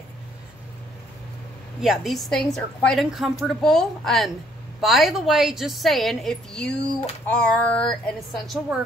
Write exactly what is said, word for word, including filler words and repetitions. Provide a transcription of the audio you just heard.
Yeah, these things are quite uncomfortable. Um, by the way, just saying, if you are an essential worker,